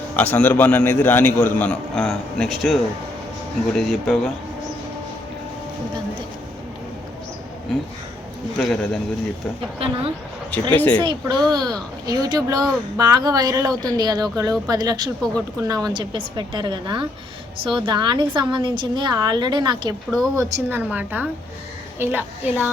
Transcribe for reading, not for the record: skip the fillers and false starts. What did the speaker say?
ఆ సందర్భాన్ని అనేది రానికూడదు మనం. నెక్స్ట్ ఇంకోటి చెప్పావుగా. అంతే. ఇప్పుడే కదా దాని గురించి చెప్పావు. చెప్పానా? చెప్పేసి. ఫ్రెండ్స్, ఇప్పుడు యూట్యూబ్లో బాగా వైరల్ అవుతుంది కదా, ఒకళ్ళు 10 లక్షలు పోగొట్టుకున్నాం అని చెప్పేసి పెట్టారు కదా. సో దానికి సంబంధించింది ఆల్రెడీ నాకు ఎప్పుడో వచ్చిందనమాట. ఇలా ఇలా.